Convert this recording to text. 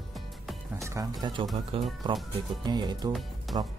Nah, sekarang kita coba ke probe berikutnya, yaitu probe.